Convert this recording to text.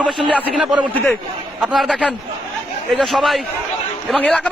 আছে কিনা পরবর্তীতে আপনারা দেখেন। এই যে সবাই এবং এলাকা।